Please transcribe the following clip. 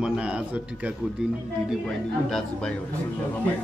आज टिकाको दिन दिदीबहिनी दाजुभाइहरूसँग रमाइलो।